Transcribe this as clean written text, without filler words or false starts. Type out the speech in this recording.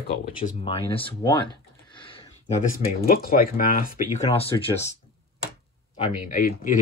Which is -1. Now this may look like math, but you can also just, I mean, it